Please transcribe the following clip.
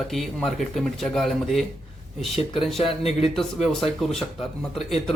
की मार्केट कमिटीच्या गाळ्यामध्ये शेतकऱ्यांच्या निगडीतच व्यवसाय करू शकतात, मात्र इतर.